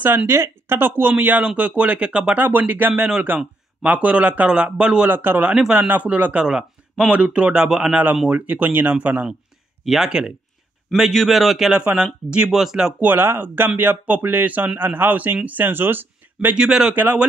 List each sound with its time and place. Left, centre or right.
0.3 s speech: right; by 2.2 s centre
2.3 s speech: right
3.2 s speech: centre
5.1 s speech: right
6.4 s speech: centre
8.3 s speech: right
9.8 s speech: centre
11.8 s speech: right
12.4 s speech: centre
13.2 s speech: right
16.5 s speech: centre
16.9 s speech: right